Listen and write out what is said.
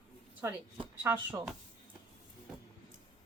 Sorry, 700।